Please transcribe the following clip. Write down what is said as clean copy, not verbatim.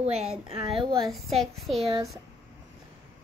When I was 6 years.